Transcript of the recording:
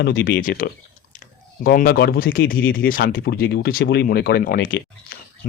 নদী বেয়ে যেত। গঙ্গা গর্ভ থেকেই ধীরে ধীরে শান্তিপুর জেগে উঠেছে বলেই মনে করেন অনেকে।